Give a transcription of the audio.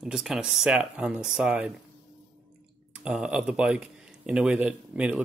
and just kind of sat on the side of the bike in a way that made it look